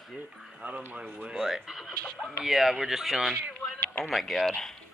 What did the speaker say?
Get out of my way. But yeah, we're just chilling. Oh my god.